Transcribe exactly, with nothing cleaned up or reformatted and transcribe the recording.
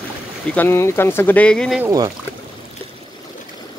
Ikan ikan segede gini, wah.